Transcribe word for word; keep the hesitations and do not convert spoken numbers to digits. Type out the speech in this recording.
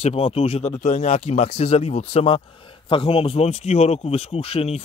Si pamatuju, že tady to je nějaký maxi zelí od Sema. Fakt ho mám z loňského roku vyzkoušený.